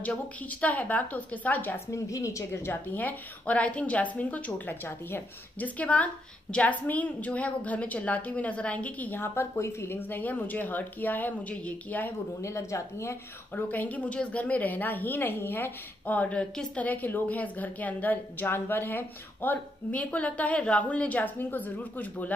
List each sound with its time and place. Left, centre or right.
0.4 s a woman's voice: left
1.9 s a woman's voice: left
2.7 s a woman's voice: left
12.4 s a woman's voice: left
13.7 s a woman's voice: left